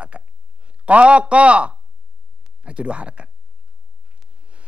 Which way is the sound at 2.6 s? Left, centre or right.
Right.